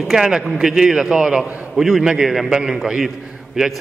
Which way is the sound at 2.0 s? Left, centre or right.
Centre.